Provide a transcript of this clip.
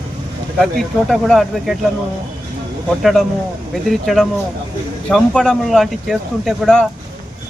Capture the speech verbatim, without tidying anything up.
ప్రతి చోట కూడా అడ్వకేట్లను కొట్టడము, బెదిరించడము, చంపడం లాంటివి చేస్తుంటే కూడా.